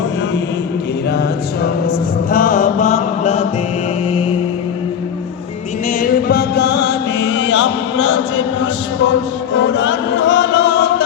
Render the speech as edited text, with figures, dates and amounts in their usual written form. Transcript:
কেরাত সংস্থা বাংলাদেশ। দিনের বাগানে আমরা যে পুষ্প, কোরআন হলো।